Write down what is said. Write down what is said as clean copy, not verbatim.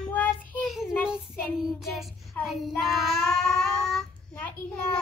Was his messenger. Allah. La ilaha.